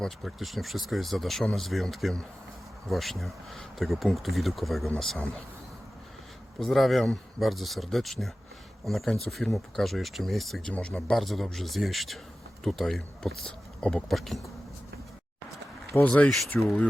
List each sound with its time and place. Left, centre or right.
0.3 s speech: centre
6.6 s speech: centre
10.7 s speech: centre
11.1 s speech: centre
15.9 s speech: left
16.5 s speech: centre